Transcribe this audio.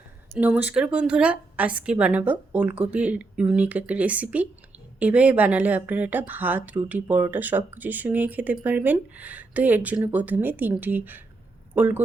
নমস্কার বন্ধুরা, আজকে বানাবো ওলকপির ইউনিক একটা রেসিপি। এভাবে বানালে আপনারা এটা ভাত, রুটি, পরোটা সব কিছুর সঙ্গেই খেতে পারবেন। তো এর জন্য প্রথমে তিনটি ওলকপি।